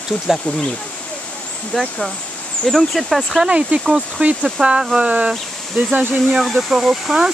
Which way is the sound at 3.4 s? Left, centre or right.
Right.